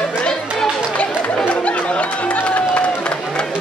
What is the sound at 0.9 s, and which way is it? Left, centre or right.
Chatter, left.